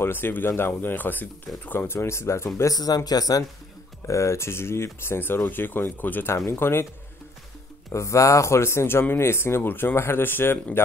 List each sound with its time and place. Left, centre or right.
0.0 s speech: left
2.7 s speech: left
4.1 s speech: left
7.9 s speech: left